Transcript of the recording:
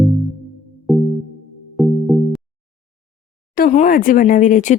તો હું આજે બનાવી રહી છું.